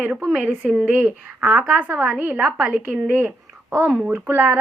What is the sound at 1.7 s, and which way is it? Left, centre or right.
A woman's voice, right.